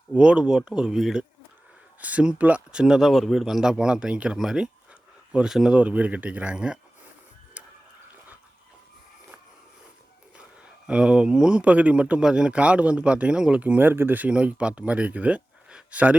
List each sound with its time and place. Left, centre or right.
0.1 s speech: centre
2.0 s speech: centre
7.6 s water: centre
10.8 s speech: centre